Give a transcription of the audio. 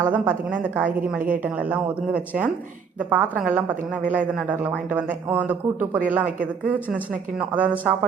அதனால தான் பார்த்திங்கன்னா இந்த காய்கறி மளிகை ஐட்டங்கள் எல்லாம் ஒதுங்க வச்சேன். இந்த பாத்திரங்கள்லாம் பார்த்திங்கன்னா வேலாயுத நகரில் வாங்கிட்டு வந்தேன். அந்த கூட்டு பொரியெல்லாம் வைக்கிறதுக்கு சின்ன சின்ன கிண்ணம், அதாவது சாப்பாடு.